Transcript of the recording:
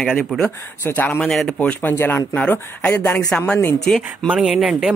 కదా ఇప్పుడు. సో చాలా మంది అయితే పోస్ట్ పోన్ చేయాలంటున్నారు. అయితే దానికి సంబంధించి మనం ఏంటంటే